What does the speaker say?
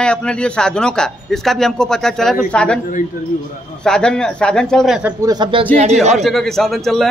हैं अपने लिए साधनों का, इसका भी हमको पता चला। तो साधन इंटरव्यू हो रहा है। साधन चल रहे हैं सर पूरे सब जगह? जी, हर जगह के साधन चल रहे हैं।